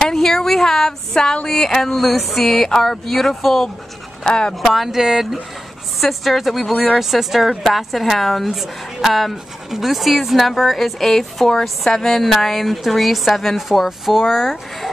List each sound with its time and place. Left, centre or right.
0.1 s speech: centre
4.2 s speech: left
4.6 s speech: centre